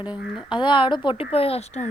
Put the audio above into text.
അത് അവിടെ പൊട്ടിപ്പോയ കഷ്ടമുണ്ട്.